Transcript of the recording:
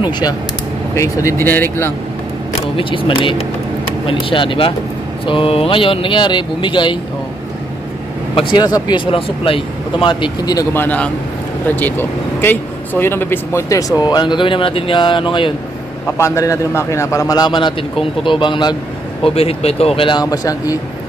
Siya. Okay, so dinirect lang. So which is mali. Mali siya, di ba? So ngayon, nangyari, bumigay. Oh. Pag sira sa fuse, walang supply, automatic, hindi na gumana ang radiator. Okay? So yun ang basic pointer. So ang gagawin naman natin ano ngayon, papaandarin natin ang makina para malaman natin kung totoo bang nag-overheat ba ito o kailangan ba siyang.